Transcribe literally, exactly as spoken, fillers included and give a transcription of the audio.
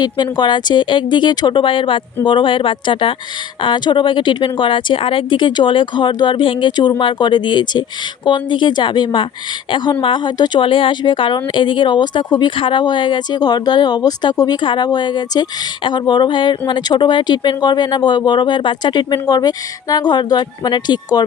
Treatment করাচ্ছে। একদিকে ছোটো ভাইয়ের বড় ভাইয়ের বাচ্চাটা ছোটো ভাইকে ট্রিটমেন্ট করাচ্ছে, আর একদিকে জলে ঘর দুয়ার ভেঙে চুরমার করে দিয়েছে। কোন দিকে যাবে মা? এখন মা হয়তো চলে আসবে, কারণ এদিকের অবস্থা খুবই খারাপ হয়ে গেছে, ঘর দুয়ারের অবস্থা খুবই খারাপ হয়ে গেছে। এখন বড় ভাইয়ের মানে ছোটো ভাইয়ের ট্রিটমেন্ট করবে না বড় ভাইয়ের বাচ্চা ট্রিটমেন্ট করবে না ঘর দুয়ার মানে ঠিক করবে।